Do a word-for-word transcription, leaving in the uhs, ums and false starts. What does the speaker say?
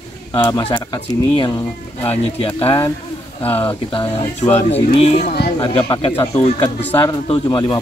Uh, masyarakat sini yang uh, menyediakan, uh, kita jual di sini. Harga paket satu ikat besar itu cuma lima.